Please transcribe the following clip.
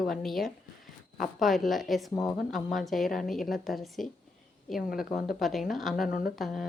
வன்னியர். அப்பா இல்லை எஸ் மோகன், அம்மா ஜெயராணி இல்லத்தரசி. இவங்களுக்கு வந்து பார்த்திங்கன்னா அண்ணன் ஒன்று,